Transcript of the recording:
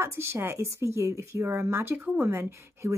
To share is for you if you are a magical woman who